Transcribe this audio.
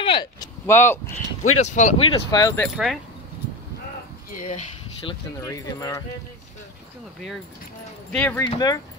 It! Well, we just failed that prank. Yeah, she looked in the rearview mirror. Looked in the very, very mirror.